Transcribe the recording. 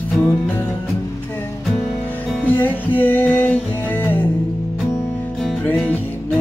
For nothing. Yeah. Praying.